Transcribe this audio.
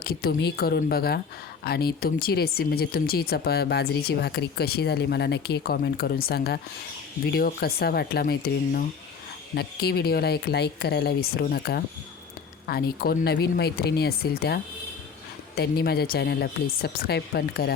की तुम्ही करून बघा आणि तुमची रेसिपी म्हणजे तुमची बाजरीची भाकरी कशी झाली मला नक्की कॉमेंट करून सांगा. व्हिडिओ कसा वाटला मैत्रिणींनो, नक्की व्हिडिओला एक लाईक करायला विसरू नका. आणि कोण नवीन मैत्रिणी असतील त्यांनी माझ्या चॅनलला प्लीज सबस्क्राईब पण करा.